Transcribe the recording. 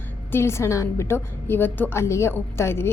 ತಿಳಿಸೋಣ ಅಂದ್ಬಿಟ್ಟು ಇವತ್ತು ಅಲ್ಲಿಗೆ ಹೋಗ್ತಾ ಇದ್ದೀವಿ.